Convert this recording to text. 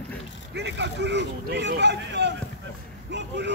Binnenkant, Kulu! Hier buitenkant! Door, Kulu!